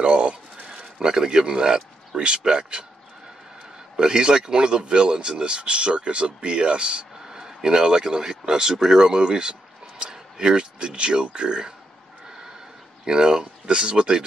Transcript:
At all. I'm not going to give him that respect. But he's like one of the villains in this circus of BS. You know, like in the superhero movies. Here's the Joker. You know, this is what they do.